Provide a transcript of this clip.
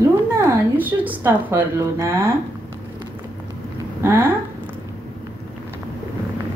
Luna, you should stop her, Luna. Huh?